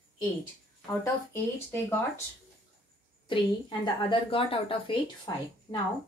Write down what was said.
8. Out of 8 they got 3 and the other got out of 8 5. Now